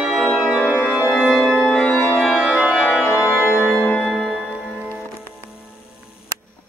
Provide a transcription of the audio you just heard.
(no speech)